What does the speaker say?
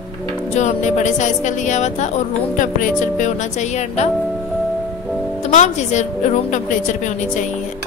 जो हमने बड़े साइज़ का लिया हुआ था, और रूम टेम्परेचर पे होना चाहिए अंडा। तमाम चीज़ें रूम टेम्परेचर पे होनी चाहिए।